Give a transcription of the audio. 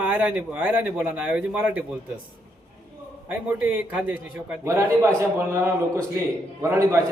अहिराणी बोलाना ऐवजी मराठी बोलतस. आई मोठी खानदेशनी शोकांतिका. वऱ्हाडी भाषा बोलणारा लोकसले वऱ्हाडी भाषा.